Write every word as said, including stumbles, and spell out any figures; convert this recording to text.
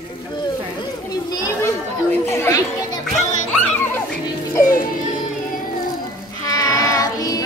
His name is Happy.